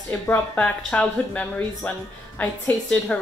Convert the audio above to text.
It brought back childhood memories when I tasted her